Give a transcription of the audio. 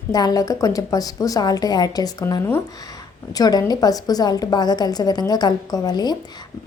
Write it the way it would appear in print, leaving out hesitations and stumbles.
దానిలోకి కొంచెం పసుపు, సాల్ట్ యాడ్ చేసుకున్నాను. చూడండి, పసుపు సాల్ట్ బాగా కలిసే విధంగా కలుపుకోవాలి.